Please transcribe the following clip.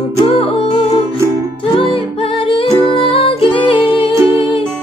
Buo, doy pa rin lagi.